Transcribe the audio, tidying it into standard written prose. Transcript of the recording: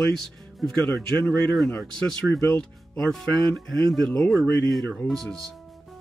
Place. We've got our generator and our accessory belt, our fan, and the lower radiator hoses.